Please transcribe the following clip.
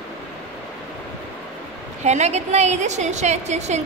है ना कितना इजी।